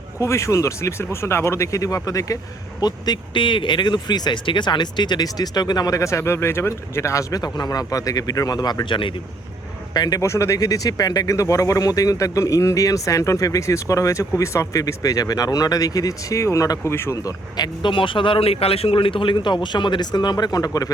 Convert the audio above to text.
খুবই সুন্দর। স্লিভসের পোর্শনটা আবারও দেখিয়ে দিব আপনাদেরকে। প্রত্যেকটি এটা কিন্তু ফ্রি সাইজ, ঠিক আছে? আনস্টিচ আর স্টিচটাও কিন্তু আমাদের কাছে অ্যাভেলেবল হয়ে যাবেন। যেটা আসবে তখন আমরা আপনাদেরকে ভিডিওর মাধ্যমে আপডেট জানিয়ে দিব। প্যান্টের পোর্শনটা দেখিয়ে দিচ্ছি। প্যান্টটা কিন্তু বড় বড় মধ্যে কিন্তু একদম ইন্ডিয়ান স্যান্টন ফেব্রিক্স ইউজ করা হয়েছে, খুবই সফট ফেব্রিক্স পেয়ে যাবেন। আর ওনাটা দেখিয়ে দিচ্ছি, ওনাটা খুবই সুন্দর, একদম অসাধারণ। এই কালেকশনগুলো নিতে হলে কিন্তু অবশ্যই আমাদের স্ক্রিন নাম্বারে কন্ট্যাক্ট করে।